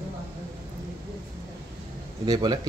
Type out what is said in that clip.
ഇതേപോലെ.